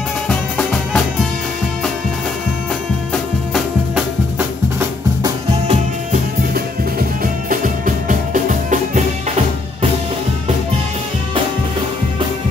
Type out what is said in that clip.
(no speech)